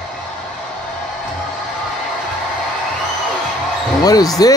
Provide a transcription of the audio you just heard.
What is this?